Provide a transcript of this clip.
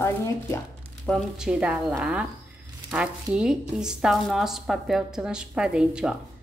Olhem aqui, ó. Vamos tirar lá. Aqui está o nosso papel transparente, ó.